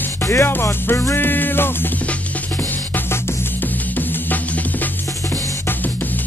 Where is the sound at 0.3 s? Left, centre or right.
Left.